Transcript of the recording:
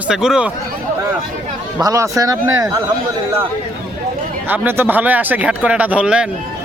গুরু, ভালো আছেন আপনি? আলহামদুলিল্লাহ। আপনি তো ভালোই আসে ঘ্যাট করে এটা ধরলেন।